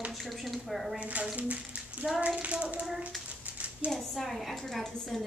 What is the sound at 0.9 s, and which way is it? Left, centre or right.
A child's voice, right.